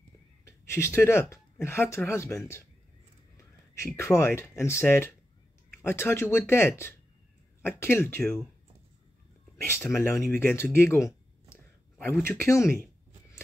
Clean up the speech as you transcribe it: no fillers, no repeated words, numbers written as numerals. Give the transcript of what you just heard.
She stood up and hugged her husband. She cried and said, "I thought you were dead. I killed you." Mr. Maloney began to giggle. "Why would you kill me?"